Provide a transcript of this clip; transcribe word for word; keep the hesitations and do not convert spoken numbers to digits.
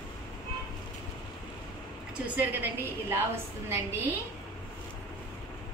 చూసారు కదండి, ఇలా వస్తుందండి.